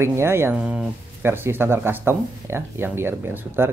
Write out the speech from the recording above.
Ringnya yang versi standar custom ya, yang di RBN Shooter.